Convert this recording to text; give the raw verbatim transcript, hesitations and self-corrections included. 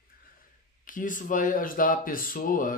Que isso vai ajudar a pessoa.